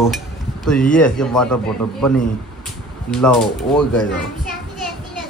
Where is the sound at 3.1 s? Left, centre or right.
Centre.